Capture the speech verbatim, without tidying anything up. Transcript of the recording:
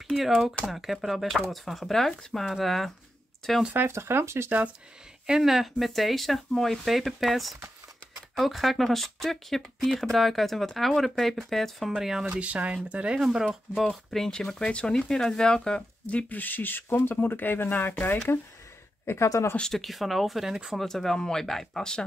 Papier ook. Nou, ik heb er al best wel wat van gebruikt, maar uh, tweehonderdvijftig grams is dat. En uh, met deze mooie paperpad. Ook ga ik nog een stukje papier gebruiken uit een wat oudere paperpad van Marianne Design met een regenboogprintje. Maar ik weet zo niet meer uit welke die precies komt. Dat moet ik even nakijken. Ik had er nog een stukje van over en ik vond het er wel mooi bij passen.